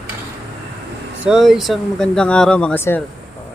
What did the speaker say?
So isang magandang araw mga sir.